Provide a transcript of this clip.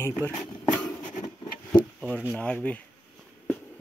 यहीं पर, और नाग भी।